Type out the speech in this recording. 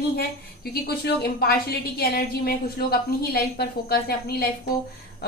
है, क्योंकि कुछ लोग इम्पार्शियलिटी की एनर्जी में, कुछ लोग अपनी ही लाइफ पर फोकस है, अपनी लाइफ को